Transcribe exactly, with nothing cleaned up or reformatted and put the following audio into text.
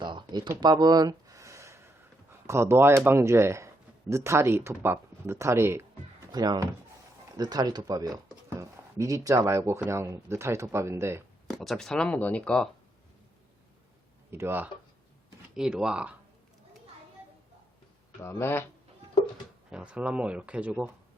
이 톱밥은 그 노화예방제 느타리 톱밥, 느타리 그냥 느타리 톱밥이요. 그냥 미립자 말고 그냥 느타리 톱밥인데 어차피 산란목 넣으니까 이리와 이리와. 그 다음에 그냥 산란목 이렇게 해주고.